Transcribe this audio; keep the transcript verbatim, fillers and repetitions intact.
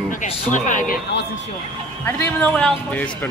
Okay, I'm gonna try again. I wasn't sure. I didn't even know what I was watching.